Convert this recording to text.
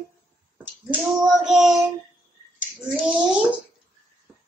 Blue again, green.